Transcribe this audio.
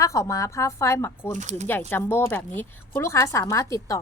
ผ้าขาวม้าผ้าฝ้ายหมักโคลนผืนใหญ่จัมโบ้แบบนี้ คุณลูกค้าสามารถติดต่อ